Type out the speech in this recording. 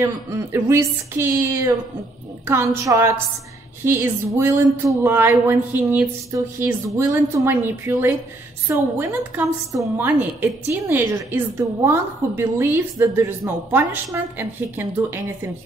Risky contracts. He is willing to lie when he needs to. He is willing to manipulate. So when it comes to money, a teenager is the one who believes that there is no punishment and he can do anything he